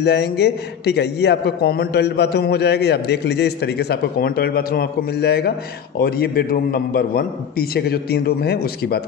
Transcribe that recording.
जाएंगे, ठीक है। ये आपका common toilet bathroom हो जाएगा, ये आप देख लीजिए, इस तरीके से आपका common toilet bathroom आपको मिल जाएगा। और ये बेडरूम नंबर 1, पीछे के जो 3 रूम है उसकी बात।